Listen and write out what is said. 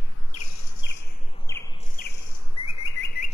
(no speech)